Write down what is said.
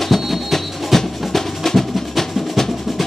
(no speech)